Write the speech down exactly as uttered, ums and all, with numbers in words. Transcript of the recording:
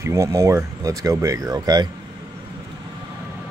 If you want more, let's go bigger, okay?